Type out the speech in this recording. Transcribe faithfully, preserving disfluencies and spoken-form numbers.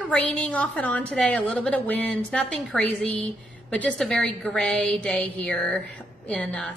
Raining off and on today, a little bit of wind, nothing crazy, but just a very gray day here in uh,